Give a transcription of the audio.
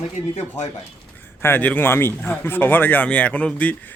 অনেকে নিতে ভয় পায়। হ্যাঁ, যেরকম আমি সবার আগে আমি এখন অবধি।